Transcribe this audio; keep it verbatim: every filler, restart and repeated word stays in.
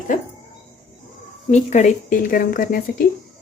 मी कढईत तेल गरम करण्यासाठी.